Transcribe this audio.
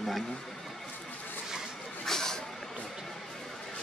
បាញ់។